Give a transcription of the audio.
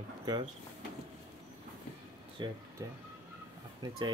চমৎকার চারটে। আপনি চাই।